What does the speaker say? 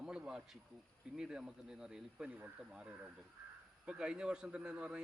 നമ്മൾ ഭക്ഷിക്കും. പിന്നീട് നമുക്ക് എന്തെന്ന് പറയുക, എലിപ്പനി പോലത്തെ മാരക രോഗം വരും. ഇപ്പോൾ കഴിഞ്ഞ വർഷം തന്നെ എന്ന് പറഞ്ഞു.